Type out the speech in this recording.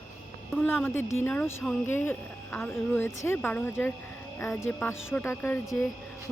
হলো আমাদের ডিনারও সঙ্গে রয়েছে। 12,000 যে 500 টাকার যে।